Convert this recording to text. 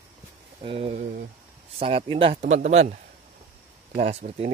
Sangat indah teman-teman. Nah, seperti ini.